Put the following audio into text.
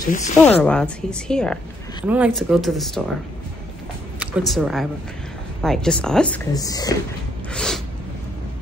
To the store while he's here. I don't like to go to the store with Survivor, like just us, because.